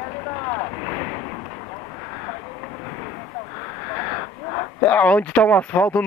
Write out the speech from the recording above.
Onde está o asfalto.